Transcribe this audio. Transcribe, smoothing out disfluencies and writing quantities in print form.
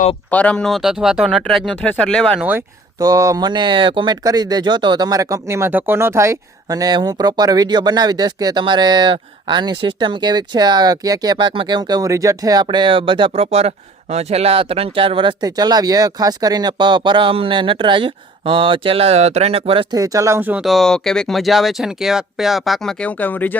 પરમનું અથવા તો નટરાજનું થ્રેસર લેવાનું હોય તો મને કોમેન્ટ કરી દેજો, તો તમારે કંપનીમાં ધક્કો ન થાય અને હું પ્રોપર વિડીયો બનાવી દઈશ કે તમારે આની સિસ્ટમ કેવી છે, આ કયા કયા પાકમાં કેવું કેવું રિઝલ્ટ છે. આપણે બધા પ્રોપર છેલ્લા 3-4 વર્ષથી ચલાવીએ, ખાસ કરીને પરમ ને નટરાજ છેલ્લા 3 વર્ષથી ચલાવું છું, તો કેવીક મજા આવે છે ને કેવા પાકમાં કેવું કેવું રિઝલ્ટ.